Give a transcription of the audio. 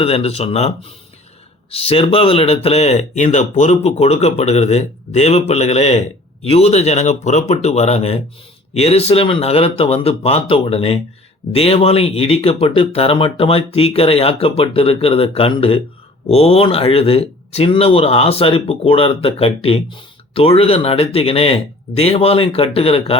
என்று சொன்னால், செருபாபேலிடத்துல இந்த பொறுப்பு கொடுக்கப்படுகிறது. தேவ பிள்ளைகளே, யூத ஜனங்க புறப்பட்டு வராங்க. எருசலேமின் நகரத்தை வந்து பார்த்த உடனே தேவாலயம் இடிக்கப்பட்டு தரமட்டமாய் தீக்கரையாக்கப்பட்டிருக்கிறத கண்டு ஓன் அழுது சின்ன ஒரு ஆசாரிப்பு கூடாரத்தை கட்டி தொழுக நடத்திக்கினே தேவாலயம் கட்டுகிற.